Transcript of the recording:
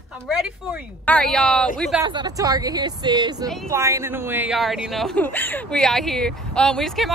I'm ready for you. All right, y'all. We bounced out of Target here, sis. Flying in the wind. Y'all already know. We out here. We just came out.